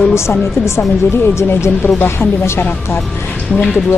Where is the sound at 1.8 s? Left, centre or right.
Left.